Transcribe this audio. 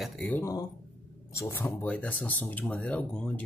Eu não sou fanboy da Samsung de maneira alguma, de